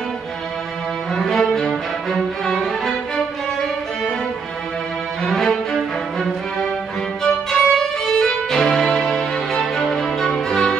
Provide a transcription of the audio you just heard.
(no speech)